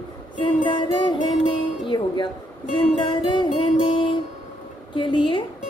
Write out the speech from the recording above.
जिंदा रहने, ये हो गया जिंदा रहने के लिए।